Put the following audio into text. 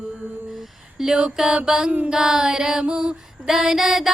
లోక బంగారము ధన.